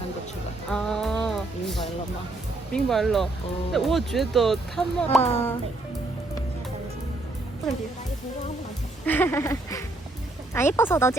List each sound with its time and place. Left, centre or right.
0.7 s music: centre
2.7 s speech: centre
5.2 s a child's voice: left
9.0 s a sound: centre